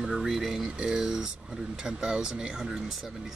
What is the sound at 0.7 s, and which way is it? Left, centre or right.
Speech, right.